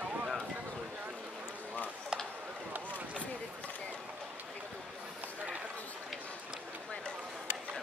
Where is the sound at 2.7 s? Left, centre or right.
Right.